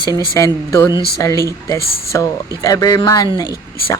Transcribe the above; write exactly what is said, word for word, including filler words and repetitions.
Sinisend doon sa latest. So, if ever man na isa.